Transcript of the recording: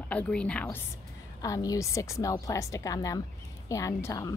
a greenhouse. Use 6 mil plastic on them, and